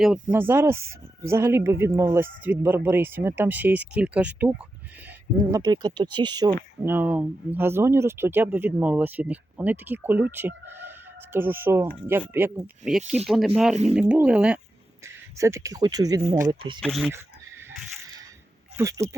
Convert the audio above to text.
Я от на зараз взагалі би відмовилась від барбарисів. Там ще є кілька штук. Наприклад, оці, що в газоні ростуть, я би відмовилась від них. Вони такі колючі. Скажу, що які б вони б гарні не були, але все-таки хочу відмовитись від них. Поступово.